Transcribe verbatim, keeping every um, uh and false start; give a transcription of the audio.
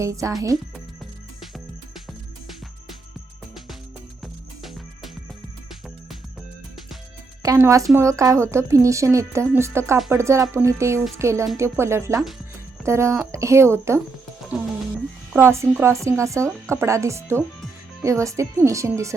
घ्यायचा आहे. कॅनव्हासमुळं काय होतं, फिनिशिंग येतं. नुसतं कापड जर आपण इथे यूज केलं आणि ते पलटला तर हे होतं, क्रॉसिंग क्रॉसिंग असं कपडा दिसतो, व्यवस्थित फिनिशिंग दिसत.